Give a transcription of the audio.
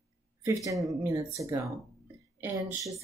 15 minutes ago. And she